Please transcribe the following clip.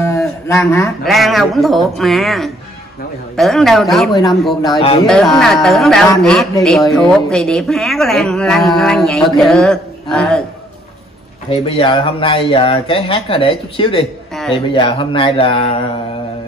Lan hát. Lan cũng thuộc mà. Tưởng đâu Điệp 60 năm cuộc đời chỉ tưởng đâu Điệp thuộc thì Điệp hát, Lan nhảy được. Thì bây giờ hôm nay cái hát để chút xíu đi. Thì bây giờ hôm nay là.